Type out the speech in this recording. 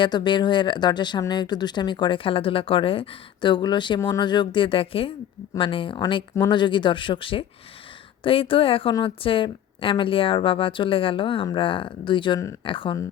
তো বের হয়ে দরজার সামনে একটু দুষ্টামি করে, খেলাধুলা করে, তো ওগুলো সে মনোযোগ দিয়ে দেখে, মানে অনেক মনোযোগী দর্শক সে। তো এই তো এখন হচ্ছে অ্যামেলিয়া আর বাবা চলে গেল, আমরা দুইজন এখন।